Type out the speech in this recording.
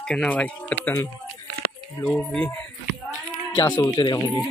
कहना भाई खतरनाक, लोग भी क्या सोच रहे होंगे।